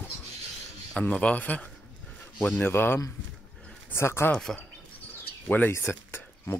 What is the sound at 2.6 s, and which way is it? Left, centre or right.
A man's voice, left.